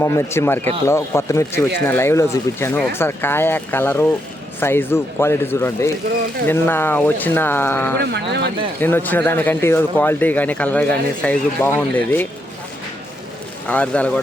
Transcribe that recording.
మిర్చి మార్కెట్లో కొత్త మిర్చి వచ్చిన లైవ్లో చూపించాను. ఒకసారి కాయ colour, size, quality చూడండి. నిన్న వచ్చిన దానికంటే ఈరోజు క్వాలిటీ కానీ కలర్ కానీ సైజు బాగుంది. ఇది ఆరుదల కూడా.